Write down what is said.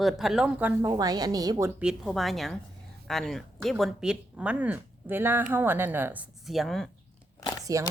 ปิดพัดลมก่อนบ่ไหวอันนี้ยายบนปิดเพราะว่าหยังอันยายบนปิดมันเวลาเฮาอันนั้นน่ะเสียง